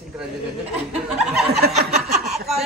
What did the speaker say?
Sing keranjang.